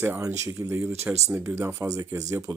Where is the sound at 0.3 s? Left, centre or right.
Right.